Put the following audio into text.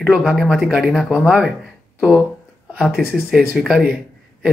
એટલો ભાગ એમાંથી કાઢી નાખવામાં આવે તો આ થીસીસ છે એ સ્વીકારીએ.